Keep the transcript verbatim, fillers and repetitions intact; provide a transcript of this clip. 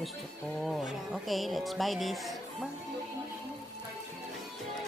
Gusto ko. Okay, let's buy this.